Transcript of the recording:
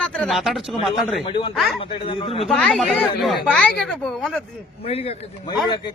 ಮಾತಾಡ್ರಿ, ಚುಕ್ಕ ಮಾತಾಡ್ರಿ. ಬಾಯಿಗೆ ಒಂದು.